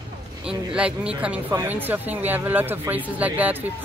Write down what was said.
In like me coming from windsurfing, we have a lot of races like that. We